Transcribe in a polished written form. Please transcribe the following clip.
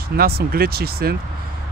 Nass und glitschig sind.